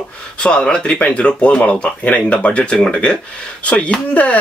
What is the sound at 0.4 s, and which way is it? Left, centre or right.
Speech, centre.